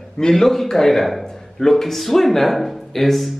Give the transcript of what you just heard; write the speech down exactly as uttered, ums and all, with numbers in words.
Mi lógica era, lo que suena es